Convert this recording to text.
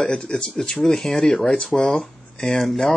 It's really handy. It writes well, and now